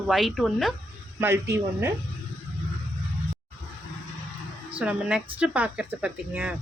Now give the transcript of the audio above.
White ஒன்று, multi ஒன்று. So நம்ம நெக்ஸ்ட்டு பார்க்குறது பார்த்தீங்க.